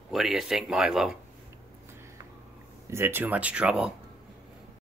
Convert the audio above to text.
What do you think, Milo? Is it too much trouble?